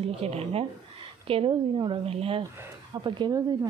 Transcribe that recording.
சொல்லி கேட்டாங்க. கெரோசினோட விலை. அப்போ கெரோசின்.